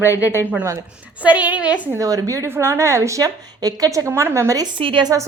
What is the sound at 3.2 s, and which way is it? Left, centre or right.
A woman's voice, right.